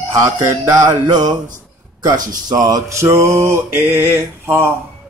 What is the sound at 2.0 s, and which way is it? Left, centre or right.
Speech, right.